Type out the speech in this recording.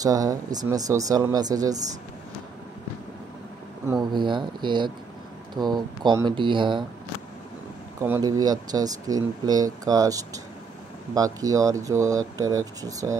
अच्छा है। इसमें social messages movie है ये एक, तो कॉमेडी है, कॉमेडी भी अच्छा है, screen play, cast, बाकी और जो एक्टर एक्ट्रेस है।